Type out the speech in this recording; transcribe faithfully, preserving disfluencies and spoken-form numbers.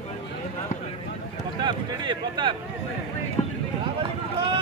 Pratap, steady, Pratap.